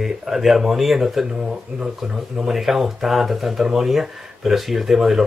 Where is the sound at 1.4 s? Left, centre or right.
Centre.